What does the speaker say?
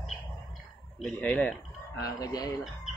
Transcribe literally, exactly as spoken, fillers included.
Gaji lah ya? Ah, gaji lah.